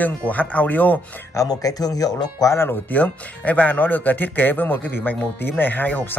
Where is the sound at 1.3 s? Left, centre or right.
Left.